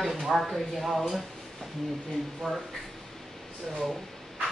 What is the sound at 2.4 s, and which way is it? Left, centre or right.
Speech, centre.